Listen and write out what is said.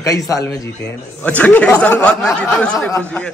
कई साल में जीते हैं। अच्छा, कई साल बाद में जीते, इसलिए खुशी है।